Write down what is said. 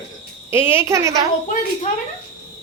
এইখানে দাও। ওপরে দিতে হবে না।